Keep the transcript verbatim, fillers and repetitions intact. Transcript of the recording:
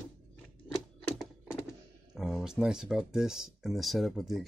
Uh, what's nice about this and the setup with the